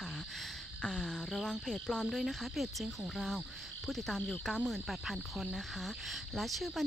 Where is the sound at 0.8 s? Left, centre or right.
Centre.